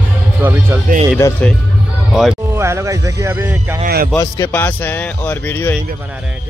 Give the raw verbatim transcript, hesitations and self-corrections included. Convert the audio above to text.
तो अभी चलते हैं इधर से। और तो हेलो गाइस, देखिए अभी कहाँ है, बस के पास हैं और वीडियो यहीं पे बना रहे हैं।